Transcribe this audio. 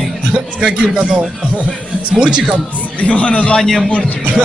С каким котом? С Мурчиком? Его название Мурчик.